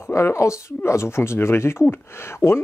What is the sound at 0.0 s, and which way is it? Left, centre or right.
Speech, left.